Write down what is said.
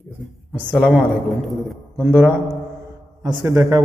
আসসালামু আলাইকুম বন্ধুরা, আজকে দেখাবো।